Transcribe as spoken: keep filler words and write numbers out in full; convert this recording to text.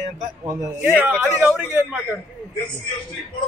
ಅಂತ ಒಂದು ಏ, ಅದಕ್ಕೆ ಅವ್ರಿಗೆ ಏನ್ ಮಾತಾಡ್ತೀವಿ?